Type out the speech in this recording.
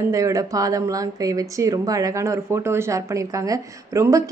குழந்தையோட பாதம்லாம் கை வச்சு ரொம்ப அழகான ஒரு ஃபோட்டோவை ஷேர் பண்ணியிருக்காங்க. ரொம்ப.